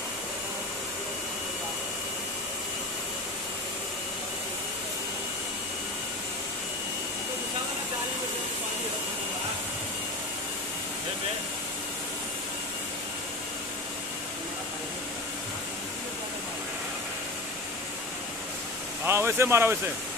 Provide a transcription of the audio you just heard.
हाँ वैसे मारा वैसे।